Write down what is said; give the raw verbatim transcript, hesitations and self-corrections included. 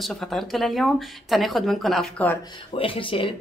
شو فطرتوا لليوم تناخذ منكم أفكار. واخر شيء.